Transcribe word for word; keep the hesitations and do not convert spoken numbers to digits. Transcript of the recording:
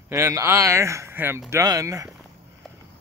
And I am done.